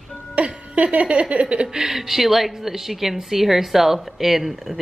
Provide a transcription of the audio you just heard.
She likes that she can see herself in